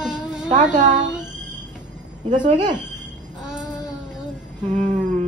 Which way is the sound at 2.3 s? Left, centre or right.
Centre.